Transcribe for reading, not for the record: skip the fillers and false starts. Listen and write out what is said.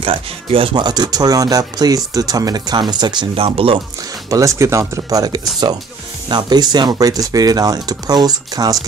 Guy. If you guys want a tutorial on that, please do tell me in the comment section down below. But let's get down to the product itself. Now basically I'm gonna break this video down into pros, cons,